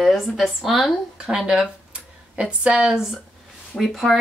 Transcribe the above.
Is this one, kind of. It says, we